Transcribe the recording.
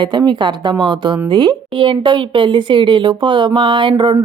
అయితే మీకు అర్థమవుతుంది. ఏంటో ఈ పెళ్లి సీడీలు మా ఆయన 2